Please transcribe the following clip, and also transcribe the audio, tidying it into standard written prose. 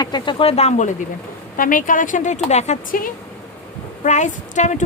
একটা একটা করে দাম বলে দিবেন। তো আমি এই কালেকশনটা একটু দেখাচ্ছি, প্রাইসটা আমি একটু।